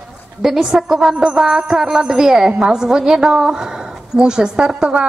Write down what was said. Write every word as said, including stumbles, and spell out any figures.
Denisa Kovandová, Karla dva má zvoněno, může startovat.